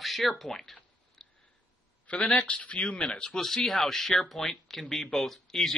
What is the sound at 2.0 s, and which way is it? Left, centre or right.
A man's voice, left.